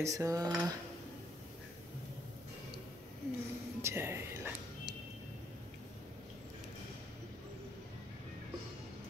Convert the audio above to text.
जय.